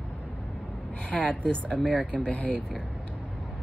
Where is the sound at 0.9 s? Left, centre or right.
Left.